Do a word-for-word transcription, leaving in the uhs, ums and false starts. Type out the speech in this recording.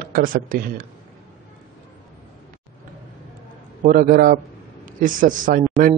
कर सकते हैं। और अगर आप इस असाइनमेंट।